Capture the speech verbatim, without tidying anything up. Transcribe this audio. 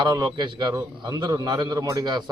నారా లోకేష్ గారు, అందరూ నరేంద్ర మోడీ గారు.